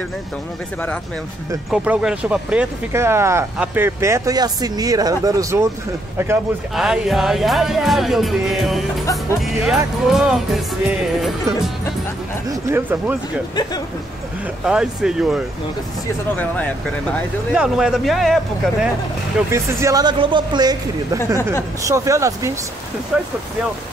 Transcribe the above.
Né? Então vamos ver se é barato mesmo. Comprar um guarda-chuva preto, fica a Perpétua e a Sinira andando junto. Aquela música. Ai, ai, ai, ai, meu Deus, o que aconteceu? Lembra essa música? Ai, senhor. Nunca assisti essa novela na época, né? Mas eu lembro. Não, não é da minha época, né? Eu vi esses dias lá na Globoplay, querida. Choveu nas bichas. Só isso aconteceu.